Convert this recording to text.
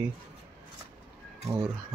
और।